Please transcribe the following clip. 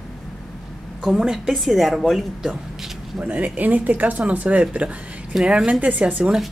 Como una especie de arbolito. Bueno, en este caso no se ve, pero generalmente se hace una